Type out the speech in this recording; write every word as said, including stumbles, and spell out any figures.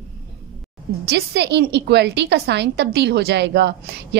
जिससे इनइक्वालिटी का साइन तब्दील हो जाएगा।